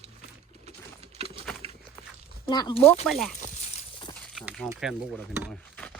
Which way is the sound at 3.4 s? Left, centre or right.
Left.